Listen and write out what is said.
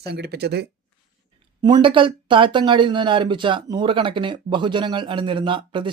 സംഘടിപ്പിച്ചത്. മുണ്ടക്കൽ താഴത്തങ്ങാടിയിൽ നിന്ന് ആരംഭിച്ച നൂറുകണക്കിന് ബഹുജനങ്ങൾ അണിനിരുന്ന.